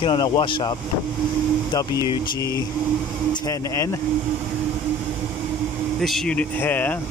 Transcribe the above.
On a Washab WG10N. This unit here